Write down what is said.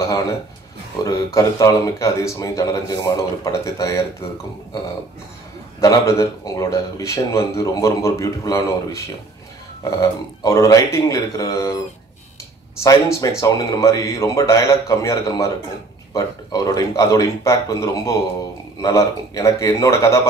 அழகான ஒரு கருத்தாளமிக்க அதே சமயம் ஜனரஞ்சகமான ஒரு படத்தை தயாரித்ததுக்கும் தனா பிரதர், உங்களோட விஷன் வந்து ரொம்ப ரொம்ப பியூட்டிஃபுல்லான ஒரு விஷயம். அவரோட ரைட்டிங்கில் இருக்கிற சைலன்ஸ் மேக் சவுண்டுங்கிற மாதிரி ரொம்ப டயலாக் கம்மியாக இருக்கிற மாதிரி இருக்கும். பட் அதோட இம்பேக்ட் வந்து ரொம்ப நல்லா இருக்கும். எனக்கு என்னோட கதாபாத்திரம்.